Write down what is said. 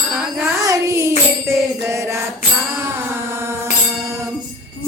माघारी येते जरा थांब.